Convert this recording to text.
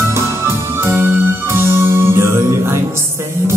Đời anh sẽ.